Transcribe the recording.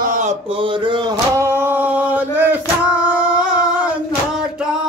पुरहाल सन्नाटा।